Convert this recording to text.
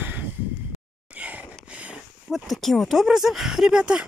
Вот таким вот образом, ребята.